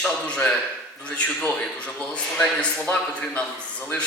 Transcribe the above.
Читав дуже, дуже чудові, дуже благословенні слова, котрі нам залишили.